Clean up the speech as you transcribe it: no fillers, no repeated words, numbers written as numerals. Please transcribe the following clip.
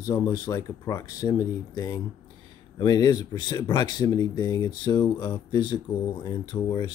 It's almost like a proximity thing. I mean, it is a proximity thing. It's so physical in Taurus.